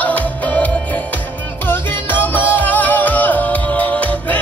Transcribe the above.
Boogie no more.